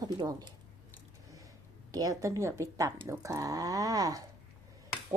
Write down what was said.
พี่น้องนี่ แกะเอาแต่เนื้อไปตำเนาะค่ะ